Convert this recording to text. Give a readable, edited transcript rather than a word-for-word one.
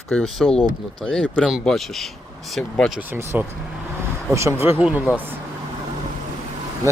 І все лопнуто. І прям бачиш, бачу 700. В общем, двигун у нас.